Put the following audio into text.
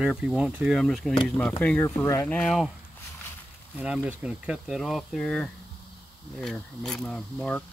If you want to, I'm just going to use my finger for right now, and I'm just going to cut that off there. There, I made my mark.